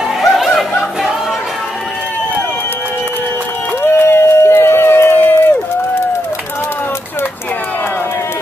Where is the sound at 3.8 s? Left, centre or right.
Left.